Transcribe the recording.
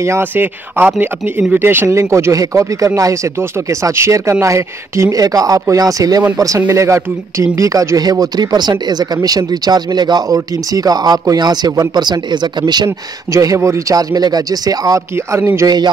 यहाँ से आपने अपनी इनविटेशन लिंक को जो है कॉपी करना है, इसे दोस्तों के साथ शेयर करना है। टीम ए का आपको यहाँ से 11% मिलेगा, टीम बी का जो है वो 3% as a commission recharge मिलेगा और टीम सी का आपको यहाँ से 1% as a commission जो है वो रिचार्ज मिलेगा, जिससे आपकी अर्निंग जो है।